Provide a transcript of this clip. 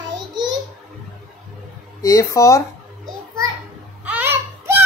A for? A for apple.